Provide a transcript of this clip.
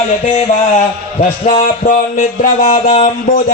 దేవ రష్ణాప్రోన్నిద్రవాదాంబుజ.